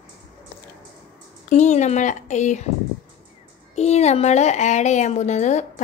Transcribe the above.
ഇനി നമ്മൾ ആഡ് ചെയ്യാൻ പോകുന്നത്.